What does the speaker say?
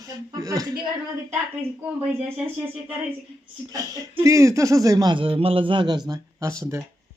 पप्पाच्या दिवाणमध्ये टाकायची, कोंबायची, अशी अशी अशी करायची, अशी टाकायची. ते तसंच आहे माझं, मला जागाच नाही असं द्या.